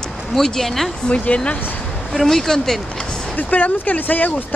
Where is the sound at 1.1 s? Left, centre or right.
Left.